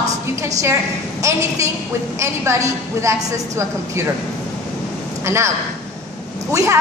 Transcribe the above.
You can share anything with anybody with access to a computer. And now, we have